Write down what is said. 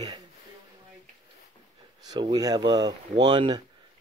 So we have a one.